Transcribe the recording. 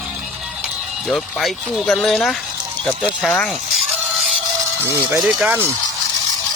เดี๋ยวไปคู่กันเลยนะ กับเจ้าช้าง นี่ไปด้วยกัน